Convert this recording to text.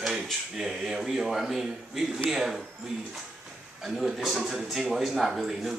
Page. Yeah, we are. I mean, we have a new addition to the team. Well, he's not really new.